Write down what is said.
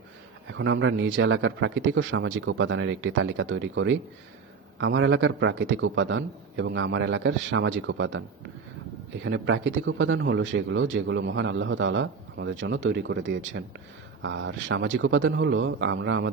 এখন আমরা নিজ এলাকার প্রাকৃতিক ও সামাজিক উপাদানের একটি তালিকা তৈরি করি। আমার এলাকার প্রাকৃতিক উপাদান এবং আমার এলাকার সামাজিক উপাদান। এখানে প্রাকৃতিক উপাদান হলো সেগুলো যেগুলো মহান আল্লাহ তাআলা আমাদের জন্য তৈরি করে দিয়েছেন, আর সামাজিক উপাদান হলো আমরা আমাদের।